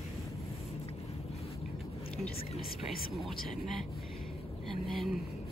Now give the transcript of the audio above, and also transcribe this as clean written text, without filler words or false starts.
I'm just going to spray some water in there and then